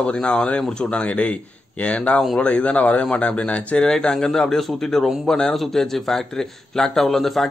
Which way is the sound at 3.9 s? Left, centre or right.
Centre.